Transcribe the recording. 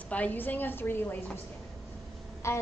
By using a 3D laser scanner.